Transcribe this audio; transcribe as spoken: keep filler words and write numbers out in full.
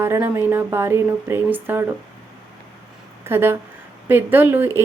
కారణమైన భార్యను ప్రేమిస్తాడు కదా. పెద్దోళ్ళు.